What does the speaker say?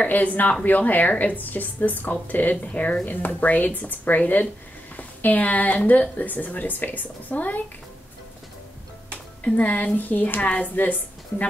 Is not real hair, it's just the sculpted hair in the braids. It's braided. And this is what his face looks like. And then he has this